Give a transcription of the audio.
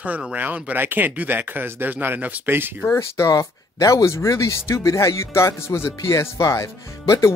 Turn around, but I can't do that because there's not enough space here. First off, that was really stupid how you thought this was a PS5, but the